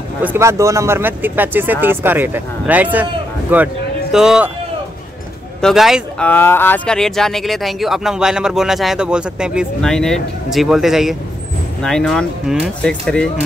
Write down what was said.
उसके बाद 2 नंबर में 25 से 30 का रेट है। Right sir, good. तो गाइज आज का रेट जानने के लिए thank you. अपना मोबाइल नंबर बोलना चाहें तो बोल सकते हैं प्लीज़। 98 जी बोलते जाइए। 91 63।